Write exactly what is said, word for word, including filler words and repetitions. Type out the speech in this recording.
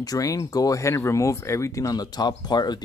Drain, go ahead and remove everything on the top part of the